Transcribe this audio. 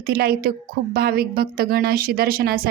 तिला इथे खूप भाविक भक्तगण अशी दर्शनासाठी.